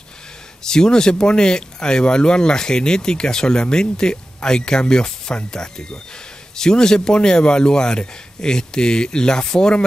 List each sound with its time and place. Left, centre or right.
0.7 s speech: centre